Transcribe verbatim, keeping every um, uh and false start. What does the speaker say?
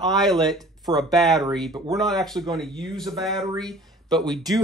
Eyelet for a battery, but we're not actually going to use a battery, but we do